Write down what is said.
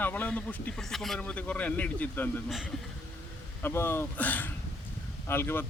അവളെ ഒന്ന് പുഷ്ടിപ്പെടുത്തിക്കൊണ്ട് വരുമ്പോഴത്തേക്ക് കുറേ എണ്ണ ഇടിച്ചിരുത്താൻ തരുന്നു. അപ്പോൾ ആൾക്ക്.